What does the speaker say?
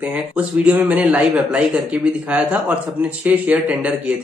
हैं। उस वीडियो में मैंने लाइव अप्लाई करके भी दिखाया था और अपने 6 शेयर टेंडर किए थे।